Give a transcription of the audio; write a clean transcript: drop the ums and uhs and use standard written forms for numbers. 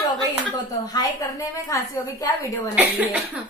हो गई इनको तो, हाई करने में खांसी हो गई, क्या वीडियो बनाएंगी है।